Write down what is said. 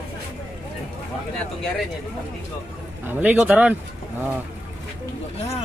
Kini atong garen ya, ligo. Ah, maligo taron. Oh.